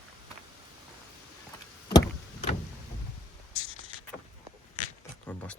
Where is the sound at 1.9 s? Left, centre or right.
Centre.